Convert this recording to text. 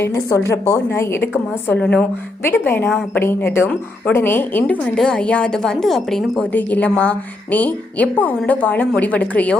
சொல்கிறப்போ நான் எதுக்குமா சொல்லணும், விடு வேணாம் அப்படின்னதும் உடனே இந்து வந்து ஐயா அது வந்து அப்படின்னு போது, இல்லைம்மா நீ எப்போ அவனோட வாழ முடிவெடுக்கிறியோ.